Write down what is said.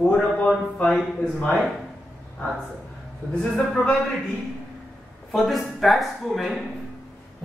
4 upon 5 is my answer. So this is the probability for this batswoman.